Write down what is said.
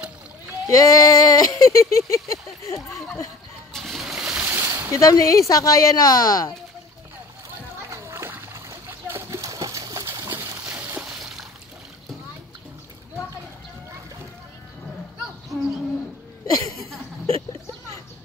Yay! Kita ni Isa, kaya na.